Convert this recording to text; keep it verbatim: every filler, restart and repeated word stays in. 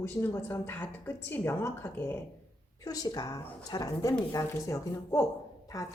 보시는 것처럼 다트 끝이 명확하게 표시가 잘 안 됩니다. 그래서 여기는 꼭 다트.